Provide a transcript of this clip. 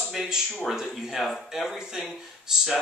Make sure that you have everything set.